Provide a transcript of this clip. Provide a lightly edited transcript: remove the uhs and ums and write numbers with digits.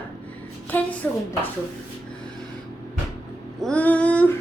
테니스 공도 있어. 으.